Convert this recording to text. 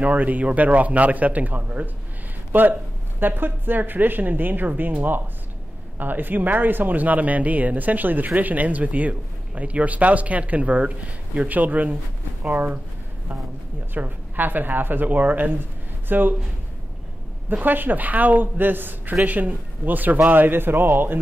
Minority, you're better off not accepting converts. But that puts their tradition in danger of being lost. If you marry someone who's not a Mandaean, essentially the tradition ends with you. Right? Your spouse can't convert. Your children are sort of half and half, as it were. And so the question of how this tradition will survive, if at all, in